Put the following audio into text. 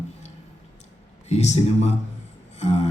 ഈ സിനിമ.